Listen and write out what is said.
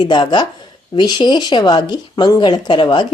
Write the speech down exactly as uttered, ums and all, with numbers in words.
ದಾಗ ವಿಶೇಷವಾಗಿ ಮಂಗಳಕರವಾಗಿ.